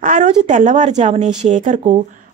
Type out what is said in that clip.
ఆ రోజు తెల్లవారుజామునే శేఖర్కు